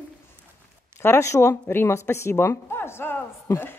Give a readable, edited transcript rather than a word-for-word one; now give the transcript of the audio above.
Хорошо, Рима, спасибо. Пожалуйста.